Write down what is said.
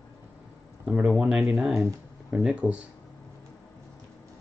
Number to 199 for Nichols.